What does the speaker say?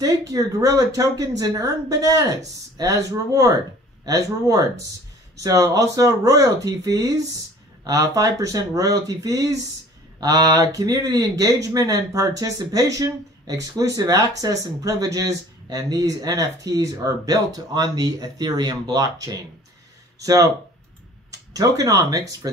Stake your gorilla tokens and earn bananas as rewards. So also royalty fees, 5% royalty fees, community engagement and participation, exclusive access and privileges, and these NFTs are built on the Ethereum blockchain. So tokenomics for